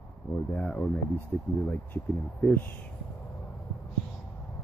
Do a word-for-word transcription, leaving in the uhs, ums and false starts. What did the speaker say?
Or that, or maybe sticking to like chicken and fish.